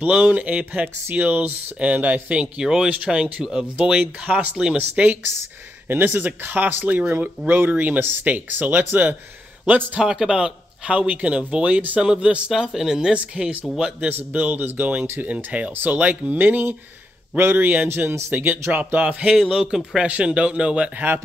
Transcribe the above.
Blown apex seals, and I think you're always trying to avoid costly mistakes, and this is a costly rotary mistake. So let's talk about how we can avoid some of this stuff, and in this case, what this build is going to entail. So like many rotary engines, they get dropped off. Hey, low compression, don't know what happened.